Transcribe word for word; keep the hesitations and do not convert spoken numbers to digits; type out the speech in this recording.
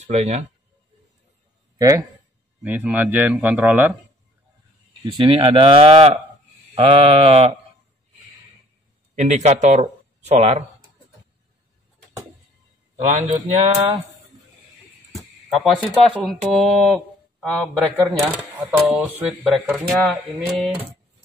Displaynya. Oke, ini SmartGen controller. Di sini ada uh, indikator solar. Selanjutnya kapasitas untuk uh, breakernya atau switch breakernya ini.